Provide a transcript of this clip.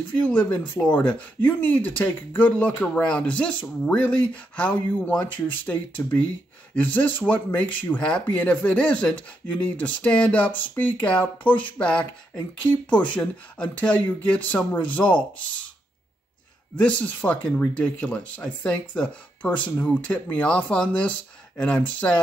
If you live in Florida, you need to take a good look around. Is this really how you want your state to be? Is this what makes you happy? And if it isn't, you need to stand up, speak out, push back, and keep pushing until you get some results. This is fucking ridiculous. I thank the person who tipped me off on this, and I'm sad.